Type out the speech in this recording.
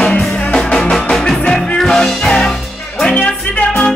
Me say fi run them. When you see them.